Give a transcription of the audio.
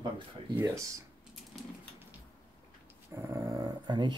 Both phases. Yes. And he